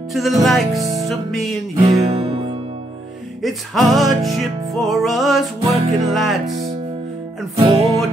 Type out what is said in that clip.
To the likes of me and you. It's hardship for us working lads and